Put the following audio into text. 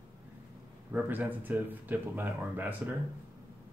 Representative, diplomat, or ambassador.